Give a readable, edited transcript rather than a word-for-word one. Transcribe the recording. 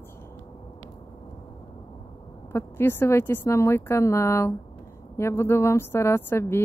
Подписывайтесь на мой канал. Я буду вам стараться.